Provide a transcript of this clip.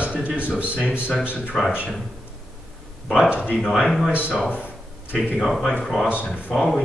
Vestiges of same-sex attraction, but denying myself, taking up my cross and following.